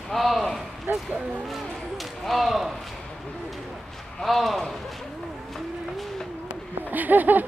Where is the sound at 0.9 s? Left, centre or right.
Right.